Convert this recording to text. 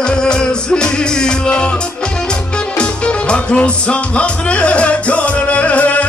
Zila. Ako sam vam rekao ne.